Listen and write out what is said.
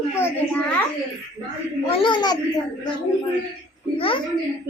போதுடா. ஒன்று ஒன்று.